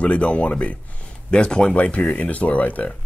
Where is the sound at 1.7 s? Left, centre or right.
Left.